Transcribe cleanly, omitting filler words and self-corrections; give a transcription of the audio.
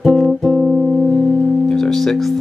There's our sixth.